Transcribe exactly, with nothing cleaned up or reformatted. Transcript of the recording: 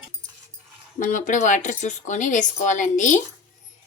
మనం అప్పుడే వాటర్ చూసుకొని వేసుకోవాలండి.